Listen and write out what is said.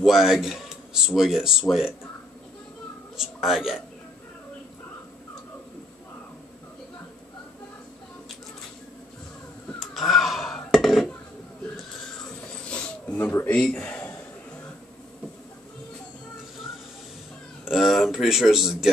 Wag, Swig it, Swig it. Swag it. Number 8. I'm pretty sure this is